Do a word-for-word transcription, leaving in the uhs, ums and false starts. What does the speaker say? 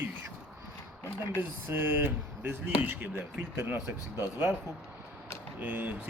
Лієчку. Ми будемо без, е, без лієчки будемо. Фільтр у нас, як завжди, зверху. Е,